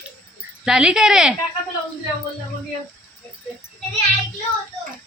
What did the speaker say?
झाली काय रे?